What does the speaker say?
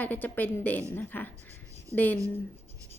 ก็จะเป็นเด่นนะคะ เด่น